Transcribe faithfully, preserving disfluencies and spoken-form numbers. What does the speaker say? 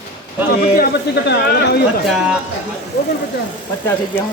પચાસ પચાસ થઈ ગયા.